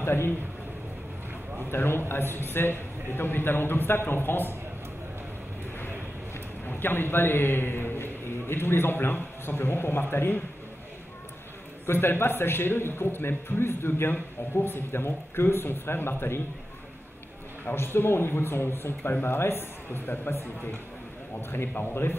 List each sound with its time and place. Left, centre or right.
0.0 s a man's voice: left
1.7 s a man's voice: left
6.6 s a man's voice: left
11.8 s a man's voice: left
17.7 s a man's voice: left